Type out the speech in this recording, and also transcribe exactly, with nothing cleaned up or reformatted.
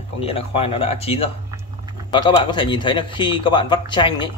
Có nghĩa là khoai nó đã chín rồi. Và các bạn có thể nhìn thấy là khi các bạn vắt chanh ấy.